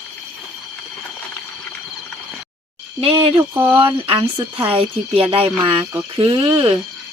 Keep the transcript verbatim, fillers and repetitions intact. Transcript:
นี่ทุกคนอันสุดท้ายที่เปียได้มาก็คือ